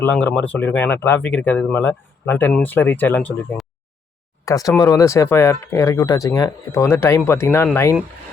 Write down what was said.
மாதிரி சொல்லியிருக்கோம். ஏன்னா டிராஃபிக் இருக்காது இது மேலே. அதனால் 10 மினிட்ஸில் ரீச் ஆகலான்னு சொல்லியிருக்கேங்க. கஸ்டமர் வந்து சேஃபாக இறக்கி விட்டாச்சுங்க. இப்போ வந்து டைம் பார்த்தீங்கன்னா 9.